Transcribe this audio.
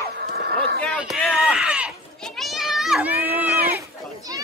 Ok, ok.